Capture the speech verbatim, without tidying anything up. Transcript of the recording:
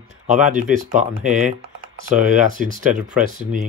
I've added this button here, so that's instead of pressing the